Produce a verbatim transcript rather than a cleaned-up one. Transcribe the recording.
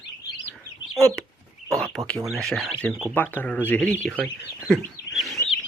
Оп! О, поки вони ще з інкубатора розігріті, хай.